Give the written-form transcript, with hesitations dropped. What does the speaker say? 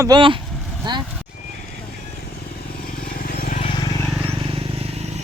போவோம்.